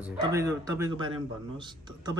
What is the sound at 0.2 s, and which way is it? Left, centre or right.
A man's voice, centre.